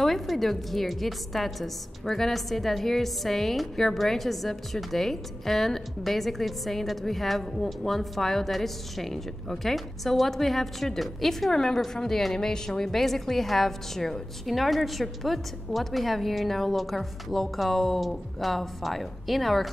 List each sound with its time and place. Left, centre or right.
0.0 s a woman's voice: centre
12.9 s a woman's voice: centre